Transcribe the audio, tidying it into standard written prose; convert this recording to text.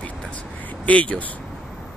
Ellos.